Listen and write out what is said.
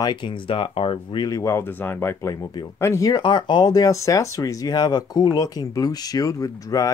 Vikings that are really well designed by Playmobil. And here are all the accessories. You have a cool looking blue shield with